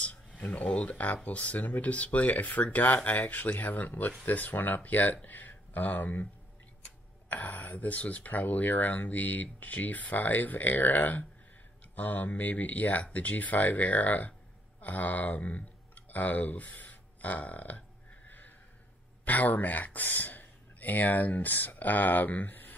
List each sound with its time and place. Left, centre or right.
0.0 s speech: left
7.2 s speech: left
19.2 s speech: left